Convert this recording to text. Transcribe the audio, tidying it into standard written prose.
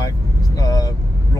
Like